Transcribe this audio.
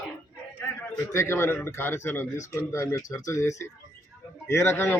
ప్రత్యేకమైనటువంటి కార్యాచరణ తీసుకొని దాని మీద చర్చ చేసి ఏ రకంగా.